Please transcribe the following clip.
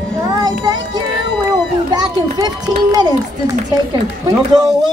All right, thank you. We will be back in 15 minutes to take a quick Don't go away.